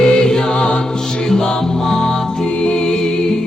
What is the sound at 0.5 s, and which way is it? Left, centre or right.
Music, left.